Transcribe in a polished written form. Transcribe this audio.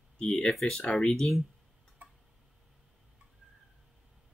The FSR reading.